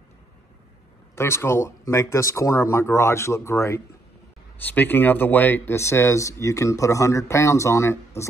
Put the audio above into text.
I think it's going to make this corner of my garage look great. Speaking of the weight, it says you can put 100 pounds on it as